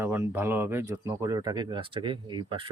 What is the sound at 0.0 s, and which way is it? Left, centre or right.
Speech, centre.